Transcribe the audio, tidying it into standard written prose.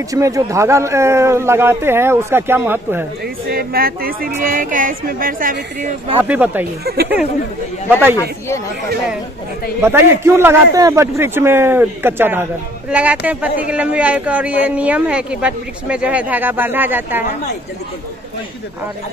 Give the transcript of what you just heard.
वृक्ष में जो धागा लगाते हैं उसका क्या महत्व है? इसे महत्व इसीलिए है कि इसमें वट सावित्री। आप ही बताइए, बताइए, बताइए क्यों लगाते हैं वट वृक्ष में कच्चा धागा? लगाते हैं पति की लंबी आयु का, और ये नियम है कि वट वृक्ष में जो है धागा बांधा जाता है। और।